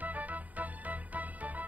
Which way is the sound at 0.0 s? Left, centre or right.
Right.